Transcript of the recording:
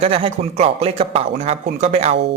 ก็จะให้คุณกรอกเลขกระเป๋านะครับ คุณก็ไปเอา